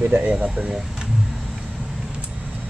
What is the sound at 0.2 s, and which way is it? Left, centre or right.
Speech, right.